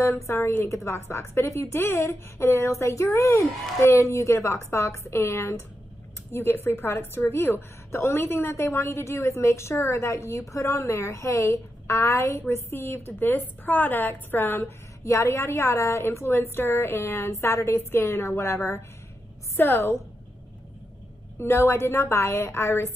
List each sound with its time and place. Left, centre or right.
0.0 s a woman's voice: left
15.0 s a woman's voice: left
21.4 s a woman's voice: left